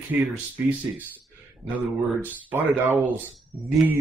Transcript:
Species. In other words, spotted owls need